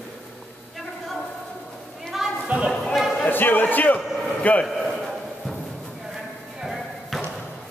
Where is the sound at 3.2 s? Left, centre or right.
Left.